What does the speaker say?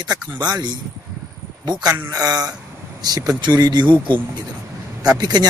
Kita kembali, bukan si pencuri dihukum gitu loh. Tapi kenyataan.